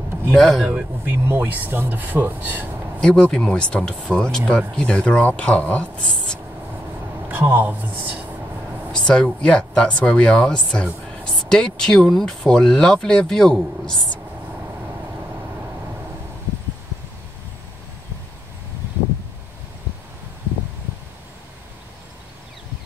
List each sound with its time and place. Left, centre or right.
0.3 s speech: centre
1.0 s speech: right
3.0 s speech: centre
7.2 s speech: right
8.9 s speech: centre